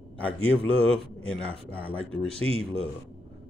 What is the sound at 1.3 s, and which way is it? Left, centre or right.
A man's voice, centre.